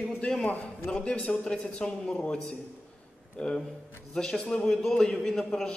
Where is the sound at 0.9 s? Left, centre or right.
Left.